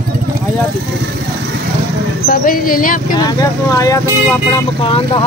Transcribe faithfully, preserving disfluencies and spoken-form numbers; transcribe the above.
आया पीछे। बाबा जी ले लें आपके। मैं तू आया, तैनू अपना मकान।